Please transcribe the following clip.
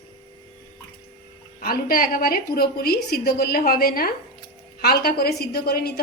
আলুটা একেবারে পুরোপুরি সিদ্ধ করলে হবে না, হালকা করে সিদ্ধ করে নিতে।